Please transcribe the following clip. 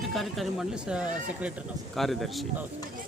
ಕಾರ್ಯಕಾರಿ ಮಂಡಳಿ ಸೆಕ್ರೆಟರಿ ನಾವು. ಕಾರ್ಯದರ್ಶಿ. ಹೌದು.